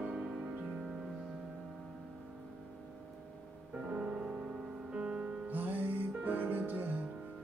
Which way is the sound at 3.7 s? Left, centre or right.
Centre.